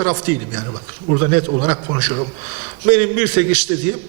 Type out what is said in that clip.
Taraf değilim yani bak. Burada net olarak konuşuyorum. Benim bir tek istediğim